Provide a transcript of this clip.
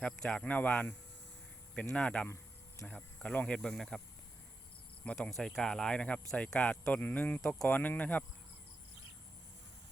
ครับจากหน้าวาน เป็นหน้าดำนะครับก็ลองเฮ็ดเบิ่งนะครับ บ่ต้องใส่กาหลายนะครับ ใส่กาต้นหนึ่งต่อกอหนึ่งนะครับ